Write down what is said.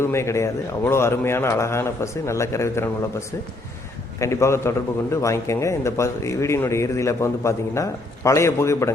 எதுவுமே கிடையாது. அவ்வளோ அருமையான அழகான பஸ்ஸு, நல்ல கறவைத்திறன் உள்ள பஸ்ஸு. கண்டிப்பாக தொடர்பு கொண்டு வாங்கிக்கோங்க. இந்த பஸ் வீடியோனுடைய இறுதியில் இப்போ வந்து பார்த்தீங்கன்னா பழைய புகைப்படம்.